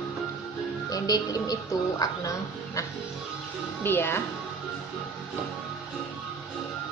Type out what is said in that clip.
Yang day cream itu acne. Nah, dia.